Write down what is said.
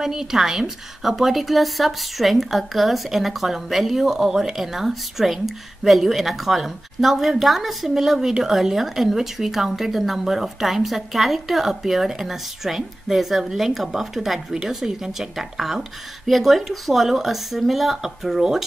Many times a particular substring occurs in a column value or in a string value in a column. Now we have done a similar video earlier in which we counted the number of times a character appeared in a string. There's a link above to that video, so you can check that out. We are going to follow a similar approach.